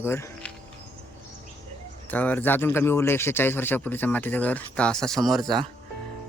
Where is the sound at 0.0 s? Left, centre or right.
Centre.